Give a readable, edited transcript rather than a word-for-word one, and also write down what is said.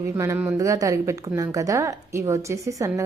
ఇవి మనం ముందుగా తరిగి పెట్టుకున్నాం కదా, ఇవి వచ్చేసి సన్నగా.